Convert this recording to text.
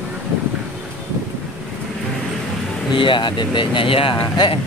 Iya, dedeknya ya.